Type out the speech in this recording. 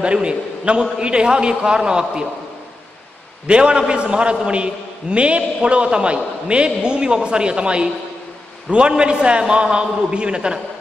බැරි වුණේ. නමුත් ඊට එහා ගිය කාරණාවක් තියෙනවා. දේවානම්පියතිස්ස මහරජතුමනි, මේ පොළොව තමයි, මේ භූමි වපසරිය තමයි රුවන්වැලි සෑය මහා හාමුදුරුවෝ බිහි වෙන තැන.